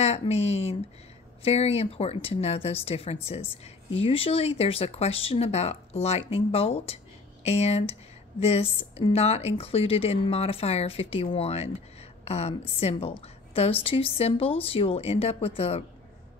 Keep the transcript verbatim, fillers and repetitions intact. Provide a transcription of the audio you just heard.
That mean? Very important to know those differences. Usually there's a question about lightning bolt and this not included in modifier fifty-one um, symbol. Those two symbols, you will end up with a